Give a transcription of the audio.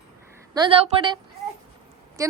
ન જવું પડે કે?